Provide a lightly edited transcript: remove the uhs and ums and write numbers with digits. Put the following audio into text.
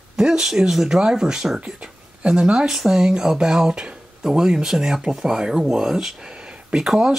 This is the driver circuit. And the nice thing about the Williamson amplifier was, because